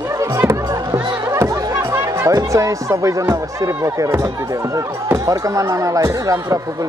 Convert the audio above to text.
अहिले चाहिँ सबैजना यसरी बोकेर लगिदिँदै हुन्छ। फर्कमा नानालाई चाहिँ रामपुरा फुकुले।